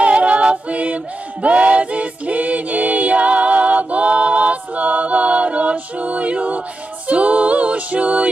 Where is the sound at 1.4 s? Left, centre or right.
Right.